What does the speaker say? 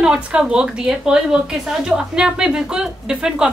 Knots का work दिया है पर्ल वर्क के साथ, जो अपने आप में बिल्कुल डिफरेंट।